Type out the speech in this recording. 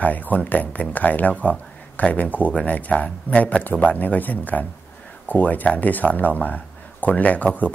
ใครคนแต่งเป็นใครแล้วก็ใครเป็นครูเป็นอาจารย์แม้ปัจจุบันนี้ก็เช่นกัน ครูอาจารย์ที่สอนเรามาคนแรกก็คือ